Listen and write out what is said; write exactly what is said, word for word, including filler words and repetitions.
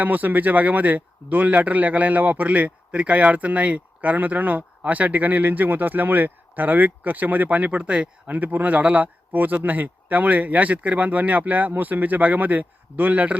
मोसंबीच्या बागेमध्ये दोन लॅटरल एका लाईनला वापरले तरी काही अडचण नाही, कारण मित्रांनो, अशा ठिकाणी लिंचिंग होत असल्यामुळे ठराविक कक्षेमध्ये पाणी पडतंय आणि ते पूर्ण झाडाला पोहोचत नाही. त्यामुळे या शेतकरी बांधवांनी आपल्या मोसंबीच्या बागेमध्ये दोन लॅटरल.